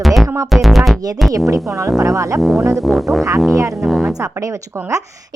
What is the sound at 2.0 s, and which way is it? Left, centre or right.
Speech, right.